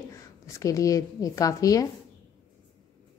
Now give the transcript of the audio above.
उसके लिए ये काफ़ी है।